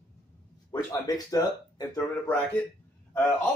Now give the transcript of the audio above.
which I mixed up and threw in a bracket.